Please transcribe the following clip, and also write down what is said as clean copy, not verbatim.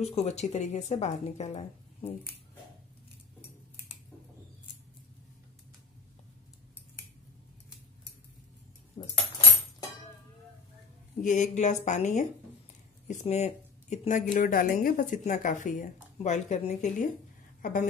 खूब अच्छी तरीके से बाहर निकाला है। बस ये एक गिलास पानी है, इसमें इतना गिलोय डालेंगे, बस इतना काफ़ी है बॉईल करने के लिए। अब हम